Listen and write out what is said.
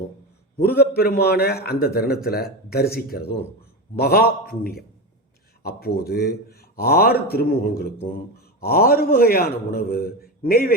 முருகப்பெருமான அந்த தருணத்தில் தரிசிக்கிறதும் மகா புண்ணியம். அப்போது 6 திருமுகங்களுக்கும் 6 வகையான உணவு நெய்வேத்தியம்.